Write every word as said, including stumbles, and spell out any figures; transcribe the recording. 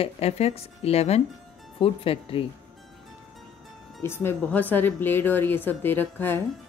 F X eleven food factory. इसमें बहुत सारे ब्लेड और ये सब दे रखा है।